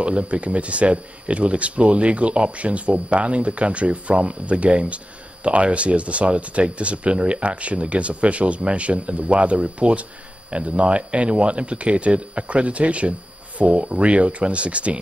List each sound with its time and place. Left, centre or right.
0.0 s speech: right